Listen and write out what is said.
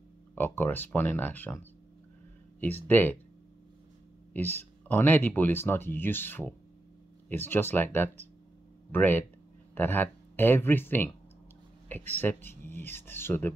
or corresponding actions. It's dead. It's unedible. It's not useful. It's just like that bread that had everything except yeast. So the